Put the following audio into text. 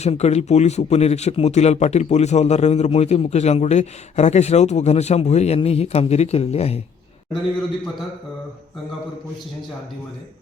कडील पोलीस उपनिरीक्षक मोतीलाल पाटील, पोलीस हवालदार रवींद्र मोहिते, मुकेश गांगुर्डे, राकेश राऊत व घनश्याम भोये यांनी ही कामगिरी केलेली आहे. खंडणीविरोधी पथक गंगापूर पोलीस स्टेशनच्या हद्दीमध्ये.